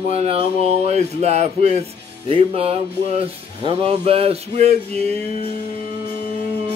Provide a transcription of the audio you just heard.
I'm always laugh with. In my worst, I'm my best with you.